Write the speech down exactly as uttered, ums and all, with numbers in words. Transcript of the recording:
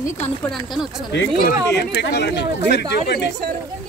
కనుక్కోడానికని వచ్చాను. ఏం కావాలండి? ఏం ఫేక్ కావాలండి? ఒకసారి చెప్పండి.